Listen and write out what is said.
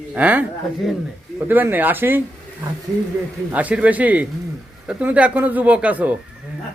হ্যাঁ, কঠিন নেই। হতে পারেন 80? 80 বেশি। 80-র বেশি? তা তুমি তো এখনো যুবক আছো।